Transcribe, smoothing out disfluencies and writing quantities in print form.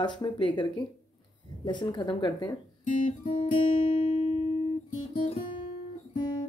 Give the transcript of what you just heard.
Last में play करके lesson ख़त्म करते हैं।